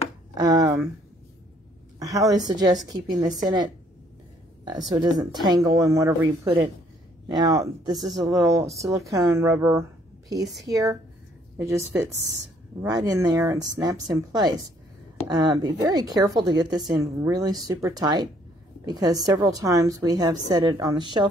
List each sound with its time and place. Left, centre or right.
0.3 s speech: centre
2.0 s a woman's voice: centre
4.6 s a woman's voice: centre
12.8 s a woman's voice: centre